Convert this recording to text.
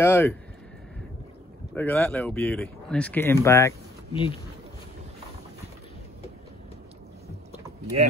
Go. Look at that little beauty. Let's get him back. Yes.